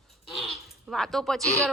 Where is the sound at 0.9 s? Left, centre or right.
Centre.